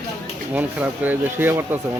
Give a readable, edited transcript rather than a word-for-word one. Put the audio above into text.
মন খারাপ করে যে শুয়ে পড়তেছে।